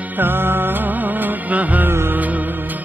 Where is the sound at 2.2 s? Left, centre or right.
Right.